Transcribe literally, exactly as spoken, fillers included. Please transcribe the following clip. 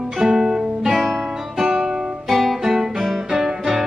(no speech)